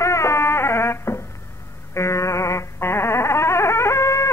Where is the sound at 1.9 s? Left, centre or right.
Left.